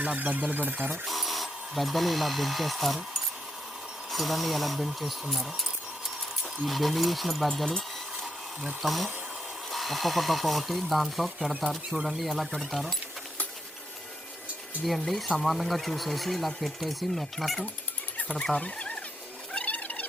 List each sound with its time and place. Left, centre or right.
0.0 s speech: right
1.0 s speech: centre
4.1 s speech: centre
6.7 s speech: centre
7.4 s speech: centre
8.8 s speech: centre
14.8 s speech: centre
18.6 s a sound: left
19.5 s cat: left